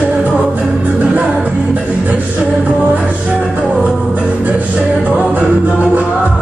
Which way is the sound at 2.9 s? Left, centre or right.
Right.